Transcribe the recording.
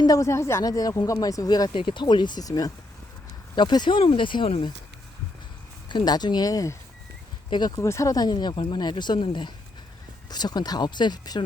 다고 생각하지 않아도 되나. 공간만 있으면 위에 갔을 때 이렇게 턱 올릴 수 있으면 옆에 세워놓으면 돼. 세워놓으면. 그럼 나중에 내가 그걸 사러 다니느냐고 얼마나 애를 썼는데 무조건 다 없앨 필요는.